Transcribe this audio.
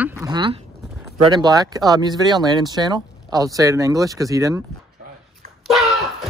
Red and Black music video on Landon's channel. I'll say it in English because he didn't.